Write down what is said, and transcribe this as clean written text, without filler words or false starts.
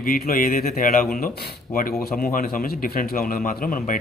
వీటిలో ఏదైతే తేడా ఉందో వాటికి ఒక సమూహానికి సంబంధించి డిఫరెన్స్గా ఉన్నది మాత్రం మనం బయట.